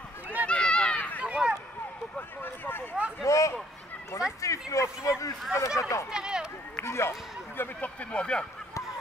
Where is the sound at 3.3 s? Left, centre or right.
Left.